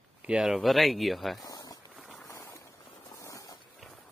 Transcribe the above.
ક્યારો ભરાઈ ગયો હે.